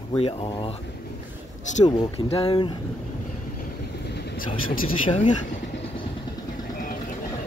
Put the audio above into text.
We are still walking down, so I just wanted to show you.